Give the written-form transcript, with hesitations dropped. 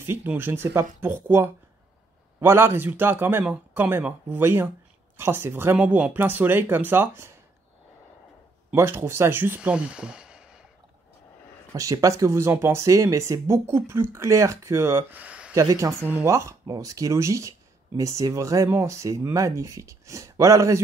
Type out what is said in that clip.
Donc je ne sais pas pourquoi. Voilà, résultat quand même, hein, quand même, hein. Vous voyez, hein. Oh, c'est vraiment beau, en plein soleil comme ça. Moi, je trouve ça juste splendide, quoi. Enfin, je sais pas ce que vous en pensez, mais c'est beaucoup plus clair qu'avec un fond noir. Bon, ce qui est logique, mais c'est vraiment, c'est magnifique. Voilà le résultat.